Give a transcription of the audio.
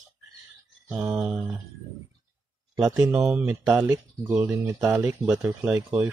Platinum metallic, golden metallic, butterfly koi.